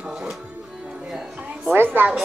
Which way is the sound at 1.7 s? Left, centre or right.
Right.